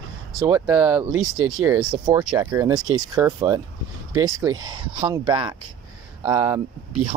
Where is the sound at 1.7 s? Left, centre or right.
Centre.